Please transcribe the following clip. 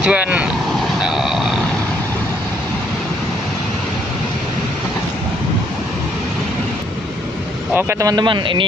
Cuan. Oke teman-teman, ini